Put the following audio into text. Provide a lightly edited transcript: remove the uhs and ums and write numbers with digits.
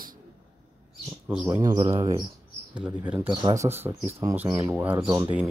Los dueños, ¿verdad?, de las diferentes razas. Aquí estamos en el lugar donde